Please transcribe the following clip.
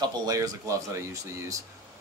Couple layers of gloves that I usually use.